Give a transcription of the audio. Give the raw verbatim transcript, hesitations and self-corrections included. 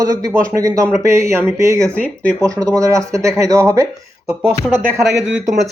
প্রযুক্তি প্রশ্ন কিন্তু আমরা পেয়ে আমি পেয়ে গেছি। তো এই প্রশ্নটা তোমাদের আজকে দেখাই দেওয়া হবে। তো প্রশ্নটা দেখার আগে যদি তোমরা